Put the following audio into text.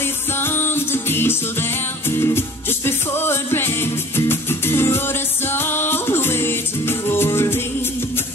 Thumbed a diesel down just before it rained, rode us all the way to New Orleans.